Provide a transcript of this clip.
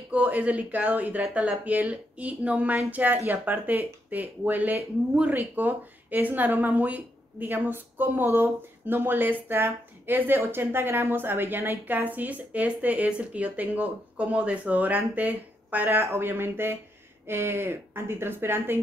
Es delicado, hidrata la piel y no mancha, y aparte te huele muy rico. Es un aroma muy, digamos, cómodo, no molesta. Es de 80 gramos, avellana y casis. Este es el que yo tengo como desodorante para, obviamente, antitranspirante.